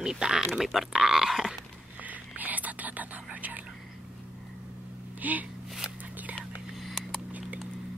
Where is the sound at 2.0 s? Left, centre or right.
Right.